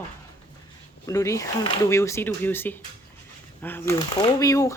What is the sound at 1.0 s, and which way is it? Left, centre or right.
Speech, centre.